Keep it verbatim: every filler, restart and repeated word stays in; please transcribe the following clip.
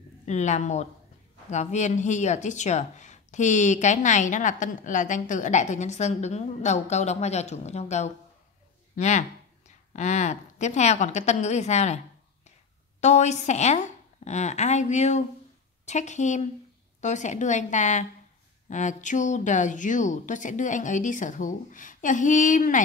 Là một giáo viên, he a teacher. Thì cái này nó là tân là danh từ, đại từ nhân xưng, đứng đầu câu, đóng vai trò chủ ngữ trong câu nha. À, tiếp theo còn cái tân ngữ thì sao này? Tôi sẽ à, I will take him, tôi sẽ đưa anh ta uh, to the zoo, tôi sẽ đưa anh ấy đi sở thú. Nhưng him này.